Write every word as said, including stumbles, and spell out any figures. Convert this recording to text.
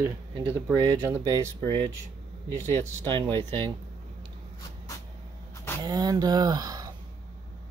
Into the bridge on the bass bridge. Usually it's a Steinway thing. And uh,